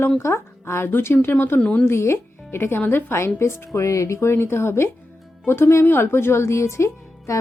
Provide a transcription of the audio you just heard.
লঙ্কা আর 2 চিমটের মতো নুন দিয়ে এটাকে আমাদের ফাইন পেস্ট করে রেডি করে নিতে হবে। প্রথমে আমি অল্প জল দিয়েছি।